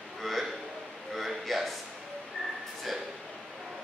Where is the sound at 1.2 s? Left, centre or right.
Centre.